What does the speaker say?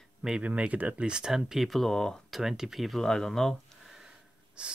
Maybe make it at least 10 people or 20 people, I don't know.